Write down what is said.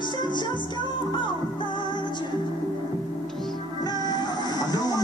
Just go on without you.